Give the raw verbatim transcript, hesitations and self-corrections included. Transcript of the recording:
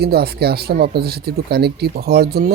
কিন্তু আজকে আসলাম আপনাদের সাথে একটু কানেকটিভ হওয়ার জন্য।